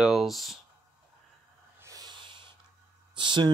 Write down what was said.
Soon.